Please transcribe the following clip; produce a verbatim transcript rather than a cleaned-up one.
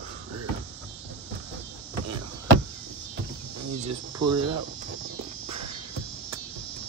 Damn. And you just pull it out.